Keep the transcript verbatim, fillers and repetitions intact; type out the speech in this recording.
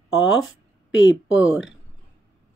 of paper.